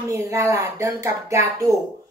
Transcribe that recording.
Kamera ladann k ap gade w.